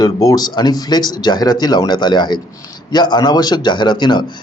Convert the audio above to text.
Boards आणि flex जाहिराती लावण्यात आल्या आहेत. या अनावश्यक जाहिरातीनं.